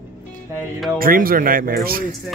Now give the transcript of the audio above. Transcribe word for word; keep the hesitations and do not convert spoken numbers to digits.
Hey, you know Dreams are nightmares.